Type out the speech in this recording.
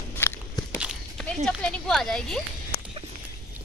मेरी चप्पलें नहीं आ जाएगी।